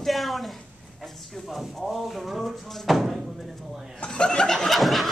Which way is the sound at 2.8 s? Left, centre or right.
Centre.